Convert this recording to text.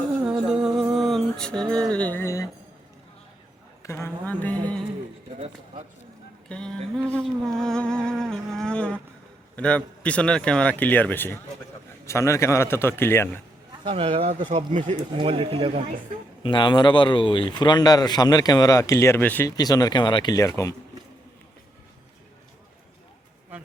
বাঁধন ছেড়ে কাঁদে কেন মা? এটা পিছনের ক্যামেরা ক্লিয়ার বেশি, সামনের ক্যামেরাতে তো ক্লিয়ার না। সামনে তো সব মোবাইলের ক্লিয়ার কম। না, আমার আবার ওই পুরানটার সামনের ক্যামেরা ক্লিয়ার বেশি, পিছনের ক্যামেরা ক্লিয়ার কম।